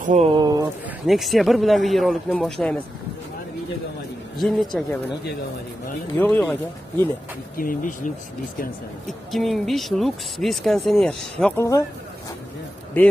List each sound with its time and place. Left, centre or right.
0.0 s speech: right
0.4 s speech: centre
1.0 s speech: centre
4.4 s speech: centre
6.1 s speech: centre
7.5 s speech: left
9.0 s speech: centre